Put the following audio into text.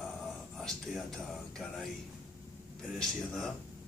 Astea eta garai berezia da.